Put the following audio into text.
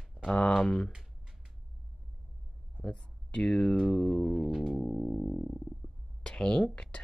Let's do Tanked.